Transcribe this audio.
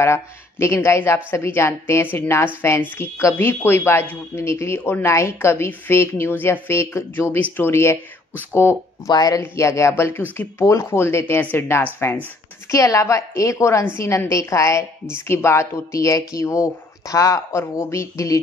लेकिन गाइज आप सभी जानते हैं सिडनाज फैंस की कभी कोई बात झूठ नहीं निकली और ना ही कभी फेक न्यूज़ या फेक जो भी स्टोरी है उसको वायरल किया गया, बल्कि उसकी पोल खोल देते हैं सिडनाज फैंस। इसके अलावा एक और अनसीन अनदेखा है जिसकी बात होती है कि वो था और वो भी डिलीट।